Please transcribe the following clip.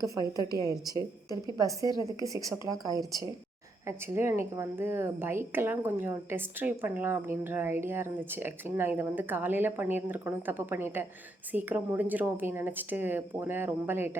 5:30 ஆயிடுச்சு. திருப்பி பஸ் ஏறுறதுக்கு 6 o'clock ஆயிடுச்சு. ஆக்சுவலி அன்றைக்கி வந்து பைக்கெல்லாம் கொஞ்சம் டெஸ்ட் ட்ரைவ் பண்ணலாம் அப்படின்ற ஐடியா இருந்துச்சு. ஆக்சுவலி நான் இதை வந்து காலையில் பண்ணியிருந்துருக்கணும், தப்பு பண்ணிட்டேன். சீக்கிரம் முடிஞ்சிரும் அப்படின்னு நினச்சிட்டு போனேன், ரொம்ப லேட்.